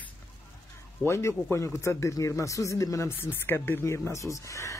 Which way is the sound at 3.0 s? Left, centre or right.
Left.